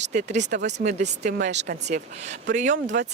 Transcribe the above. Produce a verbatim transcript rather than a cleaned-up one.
триста вісімдесяти мешканців. Прийом.